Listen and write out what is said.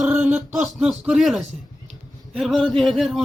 তছনছ করিয়ে লাইছে। এরপরে দিয়ে এদের।